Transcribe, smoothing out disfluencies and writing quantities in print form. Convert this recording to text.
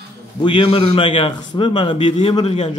Bu yemirilmagan qismi, mana bu yerda yemirilgan.